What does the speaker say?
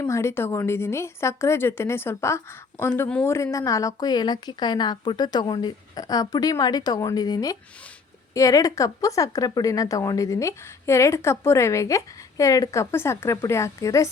ಮಾಡಿ ತೊಗೊಂಡಿದ್ದೀನಿ. ಸಕ್ಕರೆ ಜೊತೆನೇ ಸ್ವಲ್ಪ ಒಂದು 3ರಿಂದ 4 ಏಲಕ್ಕಿ ಕಾಯಿನ ಹಾಕ್ಬಿಟ್ಟು ಪುಡಿ ಮಾಡಿ ತೊಗೊಂಡಿದ್ದೀನಿ. 2 ಕಪ್ಪು ಸಕ್ಕರೆ ಪುಡಿನ ತೊಗೊಂಡಿದ್ದೀನಿ. 2 ಕಪ್ಪು ರವೆಗೆ 2 ಕಪ್ಪು ಸಕ್ಕರೆ ಪುಡಿ ಹಾಕಿದರೆ.